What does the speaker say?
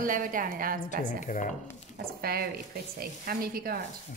Lower down, it adds better. What do you think of that? That's very pretty. How many have you got?